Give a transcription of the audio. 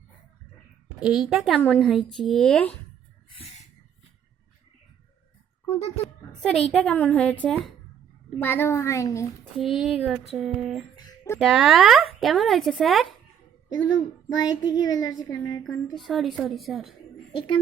এইটা কেমন হয়েছে? কোনটা তো? স্যার, এইটা কেমন হয়েছে? ভালো হয়নি। ঠিক আছে। এটা কেমন হয়েছে স্যার? এগুলো বাইরে থেকে বেরোচ্ছে কেন এখন? Sorry, sorry sir. এখান।